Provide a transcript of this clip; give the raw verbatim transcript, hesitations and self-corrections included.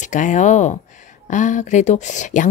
까요? 아, 그래도 양.